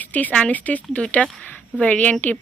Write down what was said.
Stitch unstitch দুইটা ভেরিয়েন্টই।